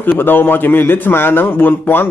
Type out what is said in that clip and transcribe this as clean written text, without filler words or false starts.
គឺបដូរមកជាមីលីលីត្រស្មើនឹង